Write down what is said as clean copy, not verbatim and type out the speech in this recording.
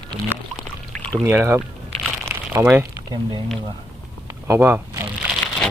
ตัวเมีย ตัวเมียนะครับ เอาไหม แก้มแดงเลยว่ะ เอาเปล่า เอา